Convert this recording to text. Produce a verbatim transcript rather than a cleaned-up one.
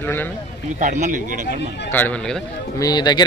ఇవి కడమలు, ఇవి గిడ కడమలు. కాడిమన్లు కదా మీ దగ్గర.